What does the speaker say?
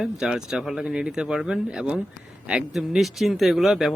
যার যেটা ভালো লাগে নিয়ে নিতে পারবেন এবং একদম নিশ্চিন্তে এগুলো ব্যবহার।